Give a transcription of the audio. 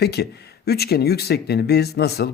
Peki üçgenin yüksekliğini biz nasıl